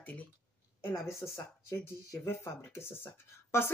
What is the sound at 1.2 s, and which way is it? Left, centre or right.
A woman's voice, left.